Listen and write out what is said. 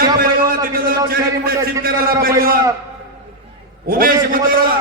या पैलवानाला तिथं जाऊन चारी मुंड्या चित करणारा पैलवान उमेश मथुरा.